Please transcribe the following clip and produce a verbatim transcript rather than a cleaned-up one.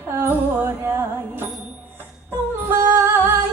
เท่าไร ต้องมา